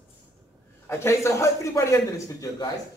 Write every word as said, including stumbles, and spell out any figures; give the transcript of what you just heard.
Okay, so hopefully by the end of this video, guys,